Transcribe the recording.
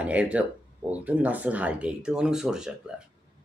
Evde oldu, nasıl haldeydi onu soracaklar.